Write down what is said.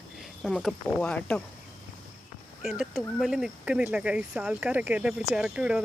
നമുക്ക് പോവാം കേട്ടോ. എന്റെ തുമ്മൽ നിൽക്കുന്നില്ല ഗൈസ്. ആൾക്കാരൊക്കെ എന്നെ പിടിച്ച് ഇറക്കി വിടുമോ.